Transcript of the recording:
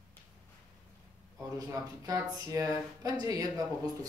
O różne aplikacje. Będzie jedna po prostu.